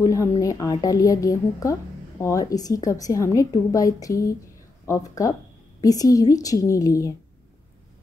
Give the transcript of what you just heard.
हमने आटा लिया गेहूं का और इसी कप से हमने 2/3 ऑफ कप पिसी हुई चीनी ली है।